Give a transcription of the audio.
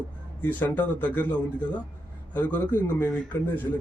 ఈ సెంటర్ దగ్గరలో ఉంది కదా, అది కొరకు ఇంకా మేము ఇక్కడనే సెలెక్ట్.